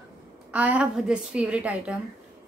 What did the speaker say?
I have this favorite item.